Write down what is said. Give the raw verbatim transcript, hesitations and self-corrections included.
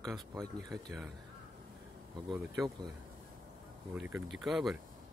Пока спать не хотят. Погода теплая, вроде как декабрь.